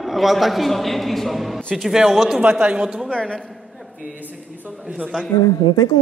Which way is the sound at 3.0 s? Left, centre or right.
Centre.